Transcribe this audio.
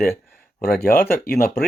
В радіатор і, наприклад,